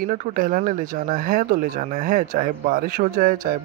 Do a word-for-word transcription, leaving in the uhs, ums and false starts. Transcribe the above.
Peanut को टहलाने ले जाना है तो ले जाना है, चाहे बारिश हो जाए चाहे।